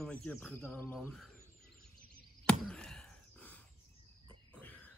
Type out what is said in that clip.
Wat je hebt gedaan, man.